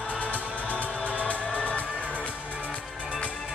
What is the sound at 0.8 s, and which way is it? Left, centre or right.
Music, left.